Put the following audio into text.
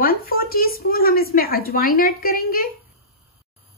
1/4 teaspoon हम इसमें अजवाइन ऐड करेंगे।